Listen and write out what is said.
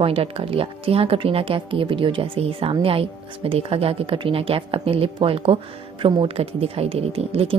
Point out कर लिया। जी हाँ, कटरीना कैफ की ये वीडियो जैसे ही सामने आई उसमें देखा गया कि कटरीना कैफ अपने लिप ऑयल को प्रमोट करती दिखाई दे रही थी, लेकिन।